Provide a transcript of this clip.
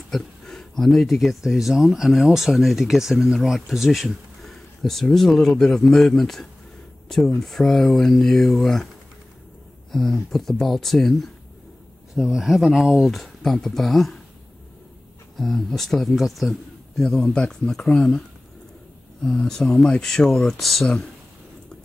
But I need to get these on, and I also need to get them in the right position, because there is a little bit of movement to and fro when you put the bolts in. So I have an old bumper bar. I still haven't got the other one back from the chromer, so I'll make sure it's